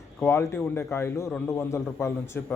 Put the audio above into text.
Quality ఉండే కాయలు 200 రూపాయల నుంచి.